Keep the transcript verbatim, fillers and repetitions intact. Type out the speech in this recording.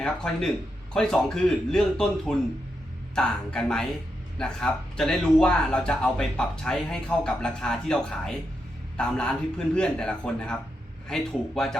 นะครับข้อที่ หนึ่ง ข้อที่ สอง คือเรื่องต้นทุน ต่างกันไหมนะครับ จะได้รู้ว่าเราจะเอาไปปรับใช้ให้เข้ากับราคาที่เราขาย ตามร้านที่เพื่อนๆแต่ละคนนะครับ ให้ถูกว่าจะ